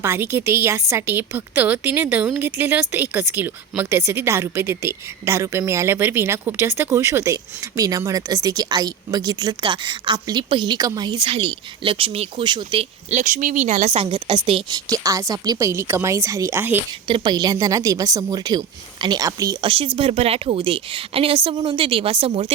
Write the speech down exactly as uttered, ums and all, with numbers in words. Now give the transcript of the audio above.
बारीक येते यासाठी फक्त तिने दळून घेतलेलं असतं एकच किलो. मग त्याचे ती दहा रुपये देते. दहा रुपये मिळाल्यावर वीणा खूप जास्त खुश होते. वीणा म्हणत असते की आई, बघितलं का, आपली पहिली कमाई झाली. लक्ष्मी खुश होते. लक्ष्मी वीणाला सांगत असते की आज आपली पहिली कमाई झाली आहे, तर पहिल्यांदा ना देवासमोर ठेव आणि आपली अशीच भरभराट होऊ दे. आणि असं म्हणून ते देवासमोर ते.